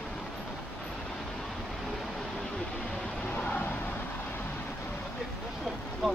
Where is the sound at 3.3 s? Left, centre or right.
Left.